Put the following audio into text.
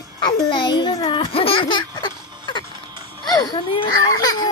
อะไร หนีไปไหน จะหนีไปไหน